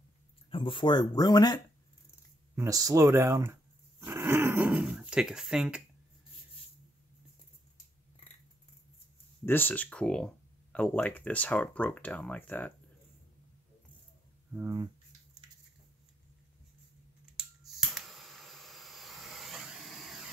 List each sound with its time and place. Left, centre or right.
0.5 s speech: left
2.5 s speech: centre
4.0 s a sound: centre
9.5 s speech: centre
14.5 s speech: centre
17.6 s a sound: centre